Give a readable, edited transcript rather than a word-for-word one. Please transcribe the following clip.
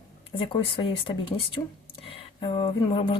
З якоюсь своєю стабільністю. Він може,